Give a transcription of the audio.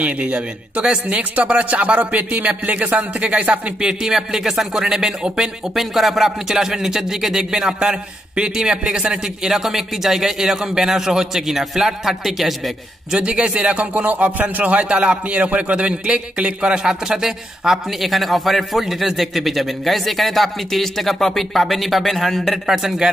দিয়ে যাবেন। তো guys, next offer হচ্ছে আবারও পেটিএম অ্যাপ্লিকেশন থেকে। গাইস, আপনি পেটিএম অ্যাপ্লিকেশন করে নেবেন ওপেন। ওপেন করার পর আপনি চলে আসবেন নিচের দিকে, দেখবেন আপনার পেটিএম অ্যাপ্লিকেশনে ঠিক এরকম একটি জায়গায় এরকম ব্যানার শো হচ্ছে কিনা, ফ্ল্যাট 30 ক্যাশব্যাক। যদি গাইস এরকম কোনো অপশন শো হয়, তাহলে আপনি এর উপরে করে দেবেন ক্লিক। ক্লিক করার সাথে সাথে আপনি এখানে অফারের ফুল ডিটেলস দেখতে পেয়ে যাবেন। গাইস, এখানে তো আপনি 30 টাকা প্রফিট পাবেনই পাবেন, 100%।